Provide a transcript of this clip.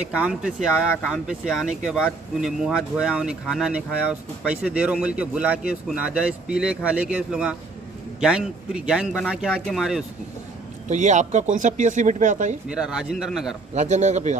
काम पे से आया, काम पे से आने के बाद उन्हें मुँह हाथ धोया, उन्हें खाना नहीं खाया, उसको पैसे दे रहा बोल के बुला के उसको नाजायज़ पीले खा ले के उस लोग गैंग पूरी गैंग बना के आके मारे उसको। तो ये आपका कौन सा PS limit में आता है? मेरा राजेंद्र नगर। राजेंद्र नगर पे।